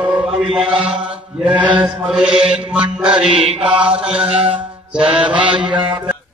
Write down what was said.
यः स्मरेत् पुण्डरीकाक्ष स बाह्य।